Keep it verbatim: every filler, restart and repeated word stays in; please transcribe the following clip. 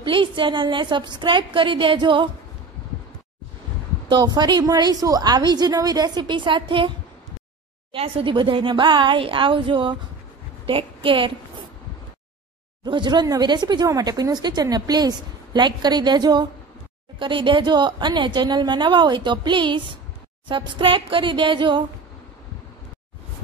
Please ચેનલને subscribe કરી દેજો. તો ફરી મળીશું આવી જ નવી રેસીપી સાથે. ત્યાં સુધી બધાને બાય, આવજો, ટેક કેર. રોજ રોજ નવી રેસીપી જોવા માટે પીનુસ કિચનને પ્લીઝ લાઇક કરી દેજો, કરી દેજો અને ચેનલમાં નવા હોય તો પ્લીઝ સબસ્ક્રાઈબ કરી દેજો.